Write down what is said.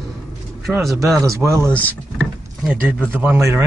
Drives about as well as it did with the 1 litre.